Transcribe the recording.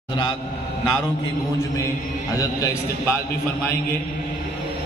हज़रात नारों की गूंज में हज़रत का इस्तकबाल भी फरमाएंगे।